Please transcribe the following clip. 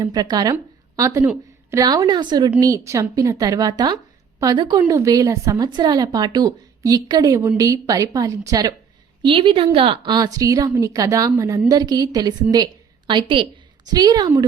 ప్రకారం అతను రావణాసురుడిని చంపిన తర్వాత 11,000 సంవత్సరాల పాటు ఇక్కడే ఉండి పరిపాలించారు. ఈ విధంగా ఆ శ్రీరాముని కథ మనందరికీ తెలిసిందే. అయితే శ్రీరాముడు